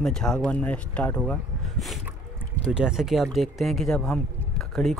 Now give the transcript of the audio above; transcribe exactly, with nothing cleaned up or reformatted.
में झाग बनना स्टार्ट होगा। तो जैसे कि आप देखते हैं कि जब हम ककड़ी।